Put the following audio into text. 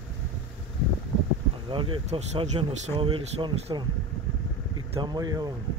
A da li je to sađeno sa ove ili sa one strane? I tamo i ovamo.